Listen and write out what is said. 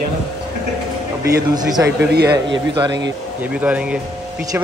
अभी ये दूसरी साइड पे भी है, ये भी उतारेंगे, ये भी उतारेंगे। पीछे।